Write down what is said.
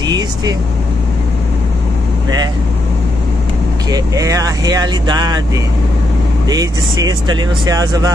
Existe, né? Que é a realidade. Desde sexta ali no Ceasa.